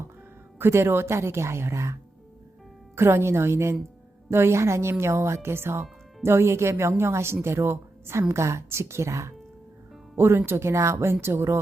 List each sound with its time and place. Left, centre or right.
0.6 s speech: right
2.9 s a woman's voice: right
8.3 s a woman's voice: right
10.2 s speech: right